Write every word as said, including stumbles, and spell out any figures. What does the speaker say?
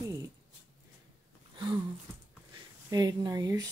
Aiden, are you